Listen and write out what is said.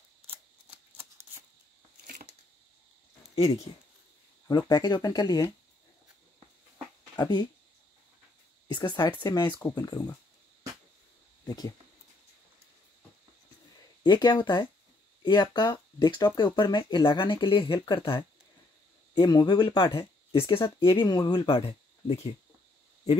ये देखिए हम लोग पैकेज ओपन कर लिए हैं। अभी इसका साइड से मैं इसको ओपन करूँगा। देखिए ये क्या होता है, ये आपका डेस्कटॉप के ऊपर में ये लगाने के लिए हेल्प करता है। ये मूवेबल पार्ट है, इसके साथ ये भी मूवेबल पार्ट है। देखिए ये भी।